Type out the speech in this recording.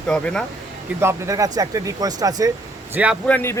হবে না, কিন্তু আপনাদের কাছে একটা রিকোয়েস্ট আছে যে আপুরা নিবে।